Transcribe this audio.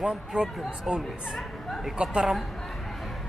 One problems always. Ikotaram.